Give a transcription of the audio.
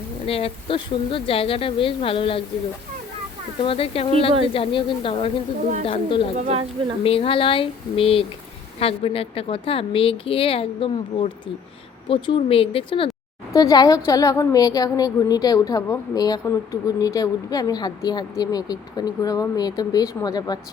মানে এত সুন্দর জায়গাটা, বেশ ভালো লাগছিল। তো তোমাদের কেমন লাগছে জানিও কিন্তু, আমার কিন্তু দুর্দান্ত লাগছে। মেঘালয় মেঘ থাকবে না একটা কথা, মেঘে একদম ভর্তি, প্রচুর মেঘ দেখছো না? তো যাই হোক চলো এখন মেয়েকে এখন এই ঘূর্ণিটায় উঠাবো। মেয়ে এখন একটু ঘূর্ণিটায় উঠবে, আমি হাত দিয়ে হাত দিয়ে মেয়েকে একটুখানি ঘোরাবো। মেয়ে তো বেশ মজা পাচ্ছে।